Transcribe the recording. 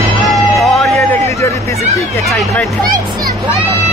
और ये देख लीजिए रिद्धि सिद्धि की एक्साइटमेंट।